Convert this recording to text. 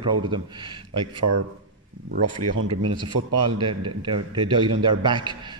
Proud of them. Like, for roughly 100 minutes of football, they died on their back.